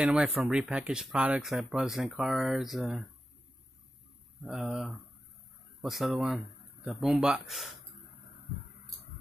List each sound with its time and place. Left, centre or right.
0.0 s speech: centre
4.5 s speech: centre